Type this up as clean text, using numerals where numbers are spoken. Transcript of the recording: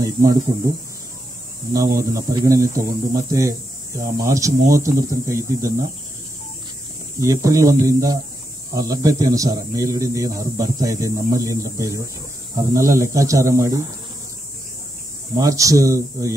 ಇದು ಮಾಡಿಕೊಂಡು ನಾವು ಅದನ್ನು ಪರಿಗಣನೆ ತಗೊಂಡು ಮತ್ತೆ ಮಾರ್ಚ್ 31ರ ತನಕ ಇದ್ದಿದ್ದನ್ನು ಏಪ್ರಿಲ್ 1ರಿಂದ ಆ ಲಭ್ಯತೆ ಅನುಸಾರ ಮೇಲ್ಗಡೆಯಿಂದ ಏನು ಹೊರಗೆ ಬರ್ತಾ ಇದೆ, ನಮ್ಮಲ್ಲಿ ಏನು ಲಭ್ಯ ಇದೆ ಅದನ್ನೆಲ್ಲ ಲೆಕ್ಕಾಚಾರ ಮಾಡಿ ಮಾರ್ಚ್.